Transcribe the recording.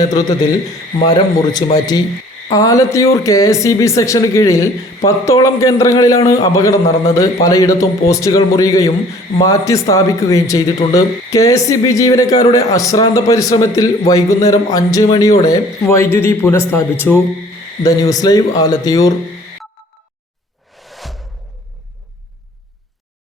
നേതൃത്വത്തിൽ മരം മുറിച്ചു മാറ്റി. ആലത്തിയൂർ KSEB സെക്ഷന് കീഴിൽ 10ഓളം കേന്ദ്രങ്ങളിലാണ് അപകടം നടന്നത്. പലയിടത്തും പോസ്റ്റുകൾ മുറിയുകയും മാറ്റി സ്ഥാപിക്കുകയും ചെയ്തിട്ടുണ്ട്. KSEB ജീവനക്കാരുടെ അശ്രാന്ത പരിശ്രമത്തിൽ വൈകുന്നേരം 5 മണിയോടെ വൈദ്യുതി പുനഃസ്ഥാപിച്ചു. The news live, Alathiyur.